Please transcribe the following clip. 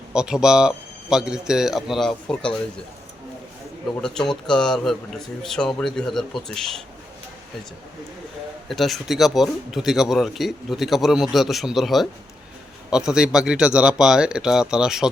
অথবা পাগড়িতে আপনারা four colour, এই যে লোগোটা চমৎকারভাবে প্রিন্ট হয়েছে, হিফজ সমাপনী 2025। এই যে এটা সুতি কাপড়, ধুতি কাপড় আর কি, ধুতি কাপড়ের মধ্যে এত সুন্দর হয়। অর্থাৎ এই পাগড়িটা যারা পায় এটা তারা।